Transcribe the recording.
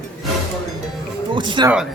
또 지랄하네.